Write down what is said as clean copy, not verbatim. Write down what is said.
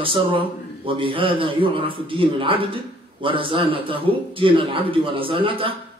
سره، وبهذا يعرف دين العبد ورزانته، دين العبد ورزانته.